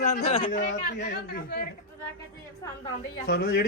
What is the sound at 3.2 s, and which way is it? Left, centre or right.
Speech, left.